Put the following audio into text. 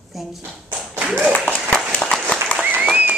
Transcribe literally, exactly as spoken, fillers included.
Thank you.